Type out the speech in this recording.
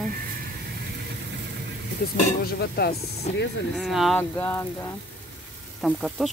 Это с моего живота срезали. Ага. Там картошка.